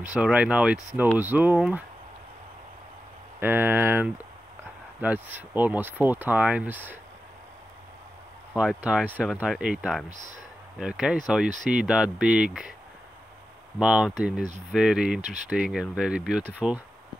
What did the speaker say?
So right now it's no zoom, and that's almost 4 times, 5 times, 7 times, 8 times. Okay, so you see that big mountain is very interesting and very beautiful.